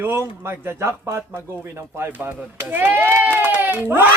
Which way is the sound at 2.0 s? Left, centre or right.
Right.